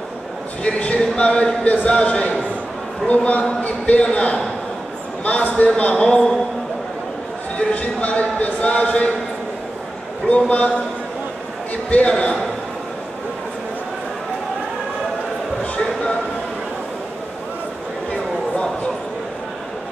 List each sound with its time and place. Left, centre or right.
0.7 s a sound: left
1.1 s a man's voice: left
7.5 s a sound: left
10.2 s speech: left
12.1 s speech: centre
15.8 s speech: centre